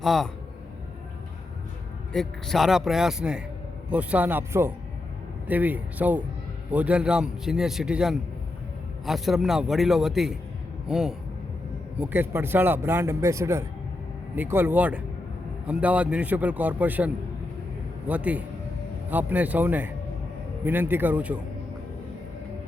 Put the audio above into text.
આ એક સારા પ્રયાસને પ્રોત્સાહન આપશો તેવી સૌ ભોજલરામ સિનિયર સિટીઝન આશ્રમના વડીલો વતી હું Mukesh Padsala, brand ambassador, Nikol ward, Ahmedabad municipal corporation વતી આપને સૌને વિનંતી કરું છું.